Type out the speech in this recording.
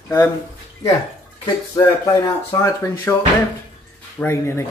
Yeah, kids playing outside's been short-lived. Raining again.